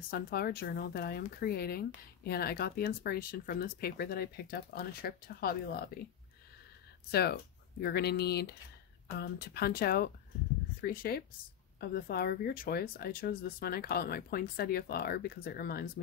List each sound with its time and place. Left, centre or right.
0.1 s speech: left
7.1 s speech: left